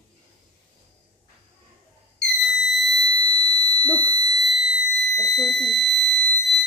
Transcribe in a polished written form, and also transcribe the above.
Look, it's working.